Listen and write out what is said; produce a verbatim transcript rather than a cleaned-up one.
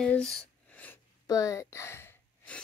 Is, but.